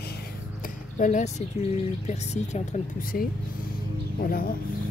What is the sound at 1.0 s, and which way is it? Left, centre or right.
Speech, left.